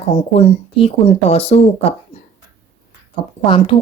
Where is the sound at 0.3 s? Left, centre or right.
Left.